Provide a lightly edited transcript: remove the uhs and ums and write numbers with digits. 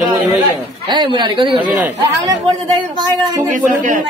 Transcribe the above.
ए मुरारी कथी करै? हमने बोल दे।